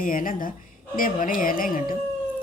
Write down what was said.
ഇല എന്താ ഇതേപോലെ ഇല ഇങ്ങോട്ട്.